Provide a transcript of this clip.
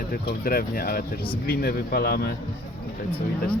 Tylko w drewnie, ale też z gliny wypalamy. Tutaj co widać.